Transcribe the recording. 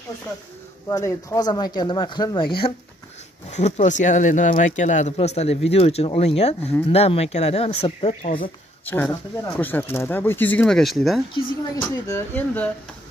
Bu haligi toza makka nima qilinmagan. Qurt bosgan haligi nima makkalarni просто haligi video uchun olingan. Nam makkalarni mana sirtda toza chiqarib ko'rsatib beramiz. Ko'rsatiladi. Bu 220 ga ishlaydi. 220 ga ishlaydi. Endi.